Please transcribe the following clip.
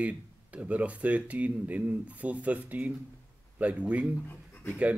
A bit of 13, then full 15, played wing, became